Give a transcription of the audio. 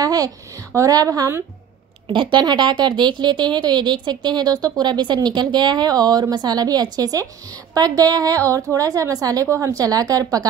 है। और अब हम ढक्कन हटाकर देख लेते हैं। तो ये देख सकते हैं दोस्तों, पूरा बेसन निकल गया है और मसाला भी अच्छे से पक गया है। और थोड़ा सा मसाले को हम चलाकर पका।